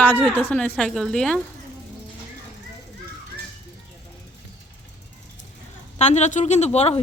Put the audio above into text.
কাজ হইতেছে না এই সাইকেল দিয়ে। তানজিলা চুল কিন্তু বড়।